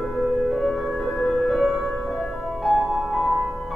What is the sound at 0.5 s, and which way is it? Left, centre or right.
Music, centre.